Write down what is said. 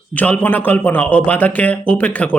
জল্পনা কল্পনা ও বাধাকে উপেক্ষা করে।